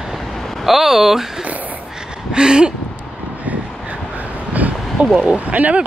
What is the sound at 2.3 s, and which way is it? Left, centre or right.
Speech, centre.